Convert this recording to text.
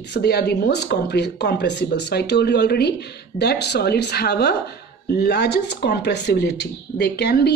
So they are the most compressible. So I told you already that solids have a largest compressibility. They can be